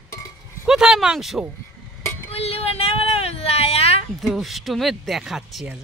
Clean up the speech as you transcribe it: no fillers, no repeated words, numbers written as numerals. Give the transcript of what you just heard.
কোথায় মাংস? দুষ্টুমে দেখাচ্ছি আজ।